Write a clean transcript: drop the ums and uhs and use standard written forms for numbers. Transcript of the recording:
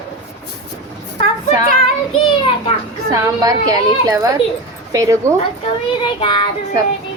Sambar, cauliflower, పెరుగు.